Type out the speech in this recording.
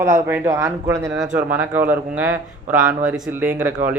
அதாவது பாயிண்ட்டு, ஆண் குழந்தை நினச்ச ஒரு மனக்கவலை இருக்குங்க, ஒரு ஆண் வாரிசு இல்லைங்கிற கவலை.